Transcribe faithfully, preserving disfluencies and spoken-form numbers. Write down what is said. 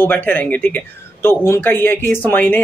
वो बैठे रहेंगे, ठीक है। तो उनका ये है कि इस महीने।